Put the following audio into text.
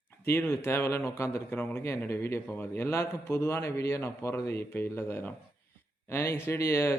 தீர்வு தேவையில்லைன்னு உட்காந்துருக்கிறவங்களுக்கு என்னுடைய வீடியோ போகாது. எல்லாருக்கும் பொதுவான வீடியோ நான் போடுறது இப்போ இல்லை தாயிரம். ஏன்னா இன்றைக்கி